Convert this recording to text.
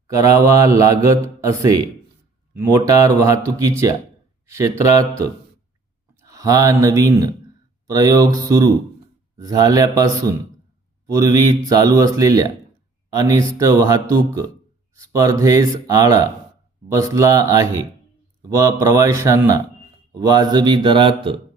करावा लागत असे. मोटार वाहतुकीच्या क्षेत्रात हा नवीन प्रयोग सुरू झाल्यापासून पूर्वी चालू असलेल्या अनिष्ट वाहतूक स्पर्धेस आळा बसला आहे व प्रवाशांना वाजवी दरात.